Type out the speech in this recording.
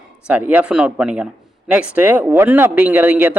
Sorry, F note பண்ணிக்கணும். Next 1 அப்படிங்கிறது இங்கே எத்தனை?